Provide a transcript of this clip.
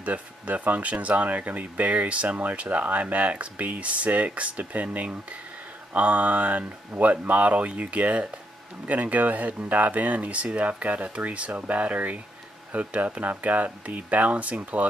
The functions on it are going to be very similar to the iMAX B6 depending on what model you get. I'm going to go ahead and dive in. You see that I've got a 3-cell battery hooked up and I've got the balancing plug.